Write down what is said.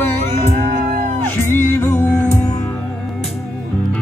She moves.